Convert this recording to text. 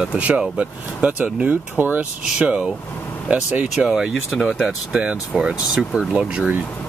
At the show, but that's a new Taurus SHO, SHO. I used to know what that stands for. It's super luxury.